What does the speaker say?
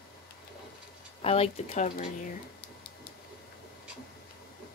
I like the cover in here.